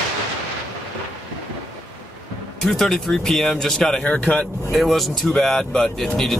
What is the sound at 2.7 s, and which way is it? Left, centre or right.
Speech, centre.